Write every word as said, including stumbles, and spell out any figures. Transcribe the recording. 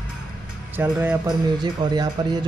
चल रहा है यहाँ पर म्यूजिक। और यहाँ पर ये जो।